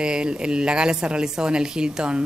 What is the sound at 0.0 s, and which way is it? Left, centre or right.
A woman's voice, centre.